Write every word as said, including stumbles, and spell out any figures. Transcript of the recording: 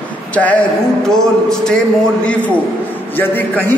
चाहे रूट हो, स्टेम हो, लीफ हो, यदि कहीं।